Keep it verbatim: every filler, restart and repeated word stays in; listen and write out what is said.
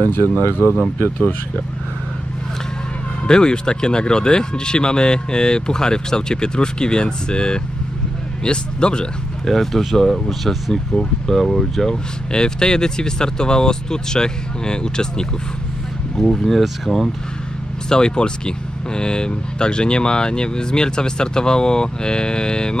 Będzie nagrodą pietruszka. Były już takie nagrody. Dzisiaj mamy puchary w kształcie pietruszki, więc jest dobrze. Jak dużo uczestników brało udział? W tej edycji wystartowało stu trzech uczestników. Głównie skąd? Z całej Polski. Także nie ma, nie, z Mielca wystartowało.